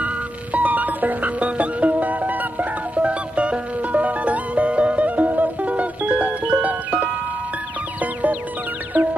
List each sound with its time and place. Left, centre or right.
0.0 s music: right